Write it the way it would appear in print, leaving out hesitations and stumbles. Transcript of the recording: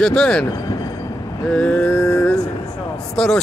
Gdzie ten? Staro.